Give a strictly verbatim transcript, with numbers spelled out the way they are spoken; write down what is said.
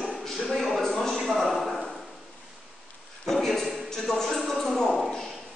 Żywej obecności Pana Boga? Powiedz, czy to wszystko, co robisz,